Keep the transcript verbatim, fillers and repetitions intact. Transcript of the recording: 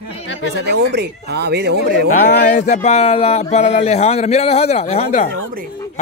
Esa es de hombre. Ah, ve, de hombre, de hombre. Ah, esta es para la, para la Alejandra. Mira, Alejandra, Alejandra. De hombre.